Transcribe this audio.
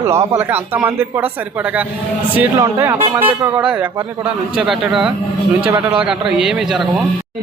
లోపలికి అంతమందికి కూడా సరిపడగా సీట్లు ఉంటాయి. అంతమందికి కూడా ఎవరిని కూడా నుంచోబెట్టడం అంటారు ఏమీ జరగవు.